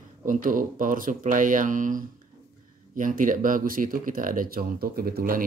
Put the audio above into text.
Untuk power supply yang tidak bagus itu kita ada contoh, kebetulan.